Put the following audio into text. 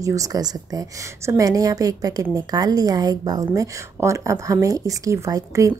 Use कर सकते हैं। सो मैंने यहाँ पे एक पैकेट निकाल लिया है एक बाउल में और अब हमें इसकी वाइट क्रीम।